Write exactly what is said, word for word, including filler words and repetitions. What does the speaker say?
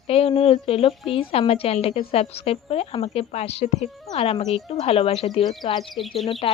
একটাই অনুরোধ রইল, প্লিজ আমার চ্যানেলটাকে সাবস্ক্রাইব করে আমাকে পাশে থেকো আর আমাকে একটু ভালোবাসা দিও। তো আজকের জন্য।